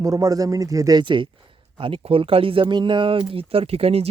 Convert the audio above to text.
मुरमाड जमिनीत हे द्यायचे आणि खोलकाळी जमीन इतर ठिकाणी जी.